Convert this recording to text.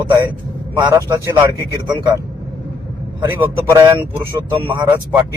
होत आहेत. महाराष्ट्राचे लाडके कीर्तनकार हरिभक्तपरायण पुरुषोत्तम महाराज पाटील.